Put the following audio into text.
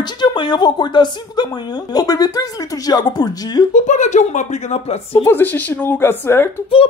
A partir de amanhã vou acordar às 5 da manhã. Vou beber 3 litros de água por dia. Vou parar de arrumar briga na pracinha. Vou fazer xixi no lugar certo. Vou